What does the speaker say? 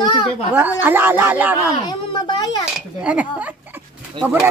Ala, ala, ala. Ayaw mu mabayad. Ano? Paborito.